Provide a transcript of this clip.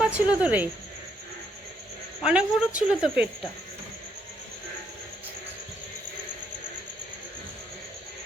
ছিল তো রে, অনেক বড় ছিল তো পেটটা।